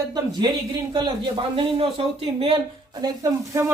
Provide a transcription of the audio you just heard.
એકદમ ઝેરી green colour, જે બાંધણીનો સૌથી મેન અને એકદમ ફેમસ.